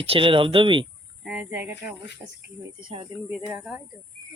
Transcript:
ছেলে ধবধবি। হ্যাঁ, জায়গাটার অবস্থা কি হয়েছে, সারাদিন বেঁধে রাখা হয় তো।